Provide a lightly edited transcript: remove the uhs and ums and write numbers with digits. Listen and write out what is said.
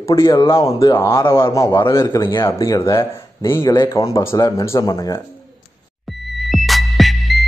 எப்படியெல்லாம் வந்து ஆரவாரமாக வரவேற்கிறீங்க அப்படிங்கிறத நீங்களே கமெண்ட் பாக்ஸில் மென்ஷன் பண்ணுங்கள்.